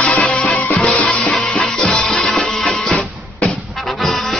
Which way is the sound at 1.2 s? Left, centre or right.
Centre.